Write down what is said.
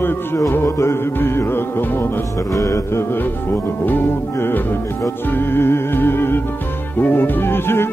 זשע האָט אויף מיר רחמנות, ראַטעוועט פֿון הונגער מיך אַצינד. קוק איך.